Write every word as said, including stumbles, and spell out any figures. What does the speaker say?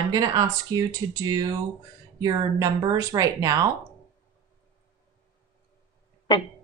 I'm gonna ask you to do your numbers right now. Okay.